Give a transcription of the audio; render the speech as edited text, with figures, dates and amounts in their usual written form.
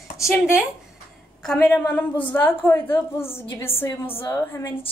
Şimdi kameramanım buzluğa koydu buz gibi suyumuzu. Hemen.